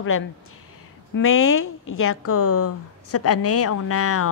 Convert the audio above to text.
Problem. Me ya kơ sat ane ong nao.